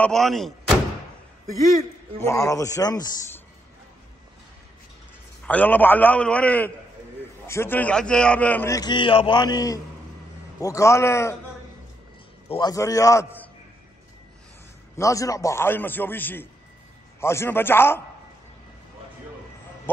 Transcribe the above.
ياباني. ثقيل. معرض الشمس. حيا الله أبو علاوي الورد. شو تريد عنده يابا؟ أمريكي، ياباني، وكالة واثريات. ناشر هاي المسيوبيشي. هاي شنو بجعه؟